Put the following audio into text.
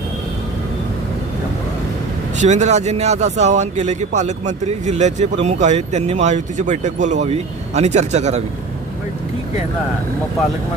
त्यामुळं शिवेंद्र राजेंनी आज असं आवाहन केलं की पालकमंत्री जिल्ह्याचे प्रमुख आहेत, त्यांनी महायुतीची बैठक बोलवावी आणि चर्चा करावी. मग ठीक आहे ना, मग पालकमंत्री.